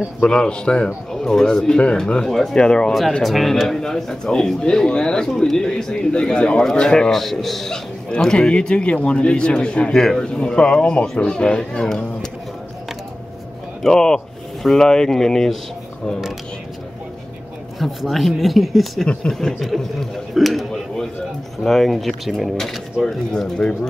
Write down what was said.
But not a stamp. Oh, out of 10, huh? Yeah, they're all out of 10. That's old. Yeah, man, that's what we need. We just need to Texas. Okay, you do get one of these every pack. Yeah, well, almost every pack, yeah. Oh, flying minis. Carlos. Flying minis. Flying gypsy minis. Who's that, Babe Ruth?